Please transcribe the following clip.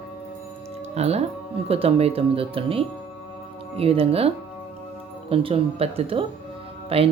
అలా ఇంకో 99 ఒత్తుల్ని ఈ విధంగా కొంచెం పత్తితో పైన.